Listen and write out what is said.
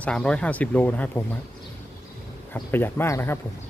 350 โลนะครับผม ครับประหยัดมากนะครับผม